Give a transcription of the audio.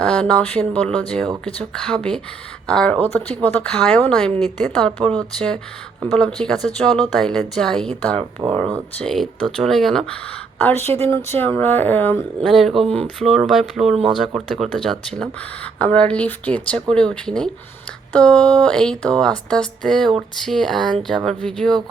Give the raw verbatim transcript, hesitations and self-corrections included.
নওশিন বলল যে ও কিছু খাবে, আর ও তো ঠিক মতো খায়ও না এমনিতে। তারপর হচ্ছে বললাম ঠিক আছে চলো তাইলে যাই। তারপর হচ্ছে এই তো চলে গেলাম। আর সেদিন হচ্ছে আমরা মানে এরকম floor by floor মজা করতে করতে যাচ্ছিলাম, আমরা লিফটে ইচ্ছা করে উঠি নাই। তো এই তো আস্তে আস্তে উঠছি অ্যান্ড আবার ভিডিও।